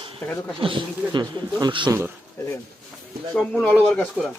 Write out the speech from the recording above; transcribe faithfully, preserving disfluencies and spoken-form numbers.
দেখা যাক কাজটা প্রথম থেকে শেষ পর্যন্ত। অনেক সুন্দর। এই দেখেন, সম্পূর্ণ অল ওভার কাজ করা।